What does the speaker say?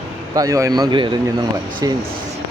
Tayo ay magre-renew ng license.